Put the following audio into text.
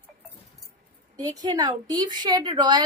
দেখে নাও, deep shade royal.